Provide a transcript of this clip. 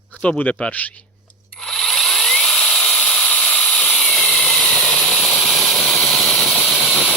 Хто буде перший?